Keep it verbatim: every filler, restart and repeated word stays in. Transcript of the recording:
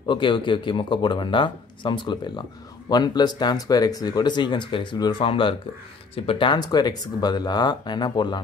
Okay okay okay மொக்க போட வேண்டாம், சம்ஸ்குள்ளே போயிடலாம். One plus tan square x கூட சீக்கன் ஸ்கொயர் எக்ஸ், இப்படி ஒரு ஃபார்முலா இருக்குது. ஸோ இப்போ டேன் ஸ்கொயர் எக்ஸுக்கு பதிலாக நான் என்ன போடலாம்?